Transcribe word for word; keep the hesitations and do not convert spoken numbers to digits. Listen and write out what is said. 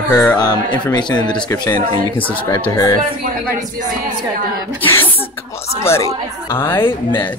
Her um, information in the description, and you can subscribe to her. I'm already subscribed to him. Yes, come on, somebody. I met